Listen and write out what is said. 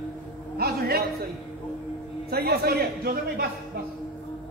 हाँ जुहेब, सही है, सही है। जोसेफ भाई बस बस।